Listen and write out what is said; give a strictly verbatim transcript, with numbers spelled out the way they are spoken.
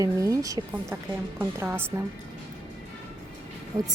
Камінчиком таким контрастним.